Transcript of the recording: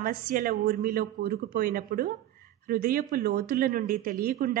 సమస్యల ఊర్మిలో కూరుకుపోయినప్పుడు హృదయపు లోతుల నుండి తెలియకుండా.